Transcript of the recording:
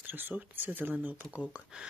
Soft, це зелена упаковка.